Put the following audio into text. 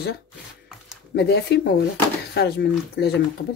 ما دافي ما والو، خارج من الثلاجة من قبل.